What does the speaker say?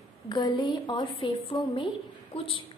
गले और फेफड़ों में कुछ।